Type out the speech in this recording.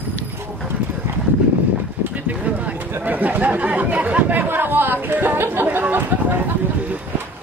You might want to walk.